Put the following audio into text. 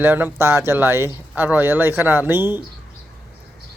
แล้วน้ำตาจะไหล อร่อยอะไรขนาดนี้